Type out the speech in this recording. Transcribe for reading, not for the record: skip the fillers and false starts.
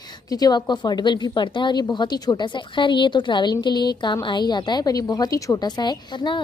क्योंकि वो आपको अफोर्डेबल भी पड़ता है और ये बहुत ही छोटा सा है। खैर ये तो ट्रैवलिंग के लिए काम आ ही जाता है, पर ये बहुत ही छोटा सा है। पर ना।